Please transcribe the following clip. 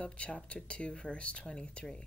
Chapter 2, verse 23.